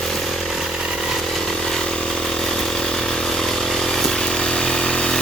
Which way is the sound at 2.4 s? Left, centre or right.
Centre.